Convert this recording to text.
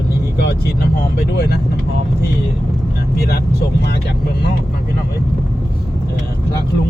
นี้ก็ฉีดน้ำหอมไปด้วยนะ น้ำหอมที่นะพี่รัฐส่งมาจากเมืองนอกนะพี่น้องเอ้ย คละคลุ้ง